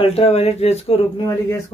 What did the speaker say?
Ultraviolet rays को रोकने वाली गैस।